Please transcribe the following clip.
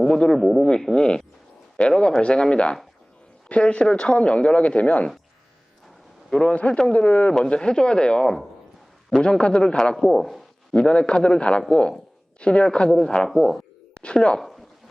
정보들을 모르고 있으니 에러가 발생합니다. PLC를 처음 연결하게 되면 이런 설정들을 먼저 해줘야 돼요. 모션 카드를 달았고, 이더넷 카드를 달았고, serial 카드를 달았고, 출력.